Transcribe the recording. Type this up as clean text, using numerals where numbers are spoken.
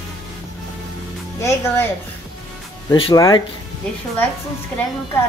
E aí, galera? Deixa o like. Deixa o like, se inscreve no canal.